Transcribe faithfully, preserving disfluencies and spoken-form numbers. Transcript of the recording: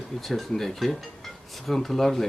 İlçesindeki sıkıntılarla.